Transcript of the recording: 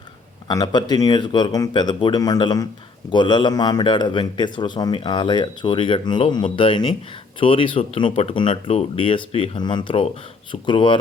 అనపర్తి నియోజకవర్గం పెదపూడి మండలం గొల్లల మామిడాడ వెంకటేశ్వర స్వామి ఆలయ చోరీ ఘటనలో ముద్దాయిని చోరీ సొత్తును పట్టుకున్నట్లు డీఎస్పీ హనుమంతరావు శుక్రవారం.